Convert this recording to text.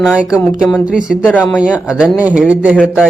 ನಾಯಕ ಮುಖ್ಯಮಂತ್ರಿ ಸಿದ್ದರಾಮಯ್ಯ ಅದನ್ನೇ ಹೇಳಿದ್ದೇ ಹೇಳ್ತಾ.